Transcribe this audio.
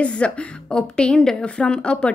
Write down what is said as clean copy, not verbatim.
Is obtained from a